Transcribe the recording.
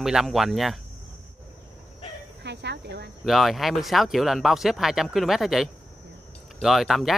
25 hoành nha. 26 triệu anh. Rồi 26 triệu là anh bao ship 200 km hả chị? Rồi tầm giá.